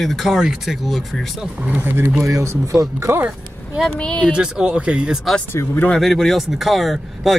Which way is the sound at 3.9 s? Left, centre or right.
Centre.